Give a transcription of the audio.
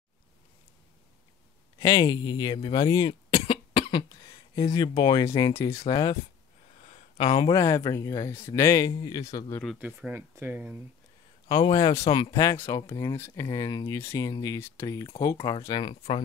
Hey everybody, it's your boy Antislav. What I have for you guys today is a little different than I will have some packs openings, and you seeing these three code cards in front.